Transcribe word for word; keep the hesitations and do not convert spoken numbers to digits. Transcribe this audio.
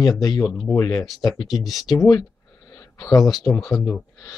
Не дает более ста пятидесяти вольт в холостом ходу.